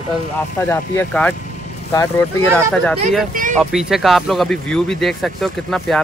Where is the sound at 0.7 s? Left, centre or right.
Centre.